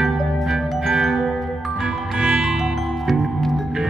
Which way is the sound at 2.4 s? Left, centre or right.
Centre.